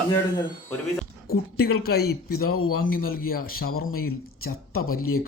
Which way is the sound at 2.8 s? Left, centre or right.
Left.